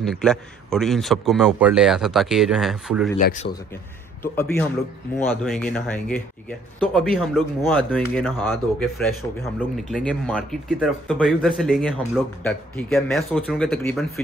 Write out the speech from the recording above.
निकला और इन सबको मैं ऊपर ले आया था ताकि ये जो है फुल रिलैक्स हो सके। तो अभी हम लोग मुंह हाथ धोएंगे, नहाएंगे, ठीक है। तो अभी हम लोग मुंह हाथ धोएंगे, नहा धो के फ्रेश होके हम लोग निकलेंगे मार्केट की तरफ। तो भाई उधर से लेंगे हम लोग डक, ठीक है। मैं सोच रहा हूँ कि तकरीबन।